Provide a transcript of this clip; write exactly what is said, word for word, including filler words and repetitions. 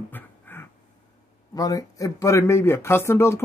Running, but it may be a custom build.